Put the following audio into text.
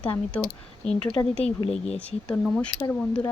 আমি তো ইন্ট্রোটা দিতেই ভুলে গিয়েছি। তো নমস্কার বন্ধুরা।